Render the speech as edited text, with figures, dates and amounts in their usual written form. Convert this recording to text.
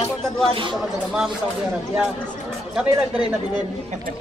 Akong kadwa dito man sa Dammam, Saudi Arabia. Kami lang diri nabilin.